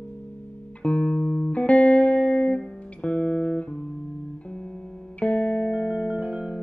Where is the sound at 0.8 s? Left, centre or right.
Left.